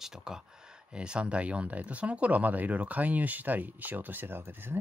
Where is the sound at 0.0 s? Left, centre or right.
Centre.